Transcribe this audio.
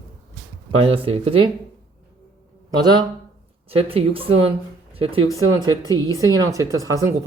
마이너스 1, 그지? 맞아? Z6승은 Z2승이랑 Z4승.